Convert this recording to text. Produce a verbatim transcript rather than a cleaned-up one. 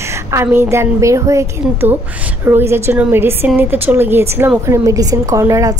আমি দেন বের হয়ে কিন্তু রোহিতের জন্য মেডিসিন নিতে চলে গিয়েছিলাম। ওখানে মেডিসিন কর্নার আছে।